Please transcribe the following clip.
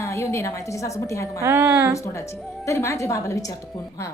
येऊन दे ना माय, तुझी सासू मोठी आहे का माय तोंडाची, तरी माय तुझ्या बाबाला विचारतो फोन हा.